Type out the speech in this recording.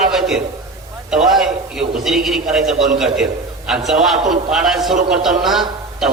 लागते तेव्हा हे हुजरीगिरी करायचं बंद करते. आणि जेव्हा आपण पाडायला सुरू करतो ना, तेव्हा.